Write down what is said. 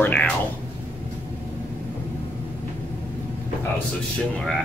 Now. Oh, so Schindler.